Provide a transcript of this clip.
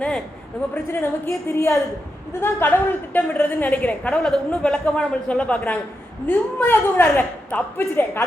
நம்ம பிரச்சனை நமக்கே தெரியாது. இதுதான் கடவுள் திட்டமிடுறதுன்னு நினைக்கிறேன். கடவுள் அதை இன்னும் விளக்கமாக நம்மளுக்கு சொல்ல பார்க்குறாங்க. நிம்மதியாக தூங்குறாருங்க, தப்பிச்சிட்டேன்.